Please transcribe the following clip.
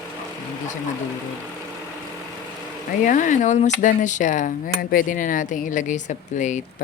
Hindi siya madurog. Ayan, almost done na siya. Ngayon, pwede na natin ilagay sa plate.